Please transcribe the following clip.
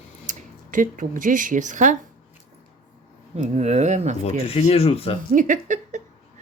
Czy tu gdzieś jest H? Nie ma. W oczy się nie rzuca.